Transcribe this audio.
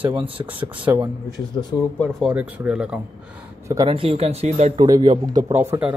7667, which is the SuperForex real account. So currently you can see that today we have booked the profit